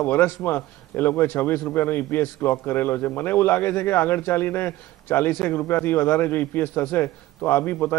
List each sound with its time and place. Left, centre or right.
0.0 s a man's voice: left